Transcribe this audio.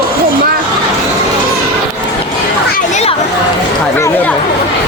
ผมมา ถ่ายได้เหรอ ถ่ายเลยเริ่มเลย